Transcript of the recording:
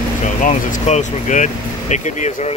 So as long as it's close, we're good. It could be as early.